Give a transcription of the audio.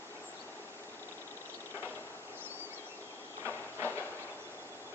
(no speech)